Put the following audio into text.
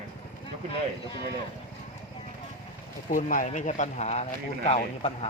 ยกขึ้นเลยยกขึ้นไปเลย ปูนใหม่ไม่ใช่ปัญหานะปูนเก่านี่ปัญหา